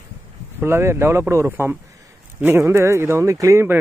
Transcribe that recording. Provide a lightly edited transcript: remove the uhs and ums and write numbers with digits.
ஃபுல்லாகவே டெவலப்டு ஒரு ஃபார்ம். நீங்கள் வந்து இதை வந்து க்ளீன் பண்ணி.